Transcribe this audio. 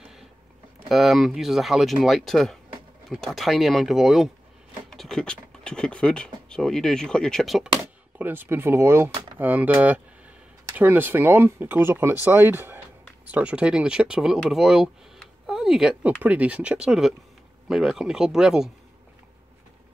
Uses a halogen light to a tiny amount of oil to cook food. So what you do is you cut your chips up, put in a spoonful of oil, and turn this thing on. It goes up on its side, starts rotating the chips with a little bit of oil, and you get pretty decent chips out of it. Made by a company called Breville.